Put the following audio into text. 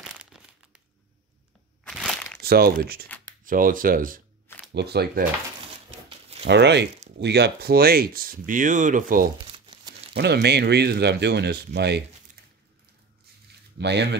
Salvaged. That's all it says. Looks like that. All right, we got plates. Beautiful. One of the main reasons I'm doing this, my inventory.